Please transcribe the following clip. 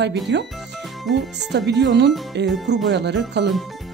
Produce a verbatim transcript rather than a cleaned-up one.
Kaybediyor. Bu Stabilio'nun e, kuru boyaları kalın.